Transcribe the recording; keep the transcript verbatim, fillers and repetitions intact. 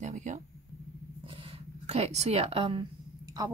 There we go. Okay, so yeah, um, I